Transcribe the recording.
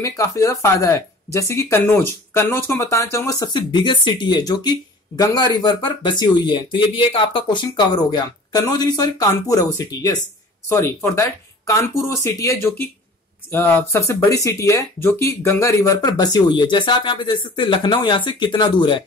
में काफी ज्यादा फायदा है। जैसे कि कन्नौज, कन्नौज को बताना चाहूंगा सबसे बिगेस्ट सिटी है जो कि गंगा रिवर पर बसी हुई है। तो ये भी एक आपका क्वेश्चन कवर हो गया। कन्नौज नहीं सॉरी कानपुर है वो city, yes sorry for that, Kanpur वो सिटी है जो कि सबसे बड़ी सिटी है जो कि गंगा रिवर पर बसी हुई है। जैसे आप यहाँ पे देख सकते हैं लखनऊ यहाँ से कितना दूर है।